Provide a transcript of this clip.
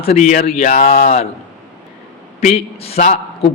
ஆசிரியர் யார்? பி. ச.